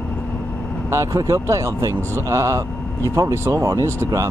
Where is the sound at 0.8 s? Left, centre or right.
Right.